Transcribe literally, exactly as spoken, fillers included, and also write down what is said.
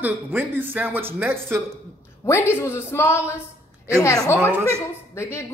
The Wendy's sandwich next to... Wendy's was the smallest. It, it had a whole bunch of pickles. They did.